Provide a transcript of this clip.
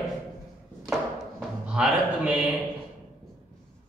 भारत में।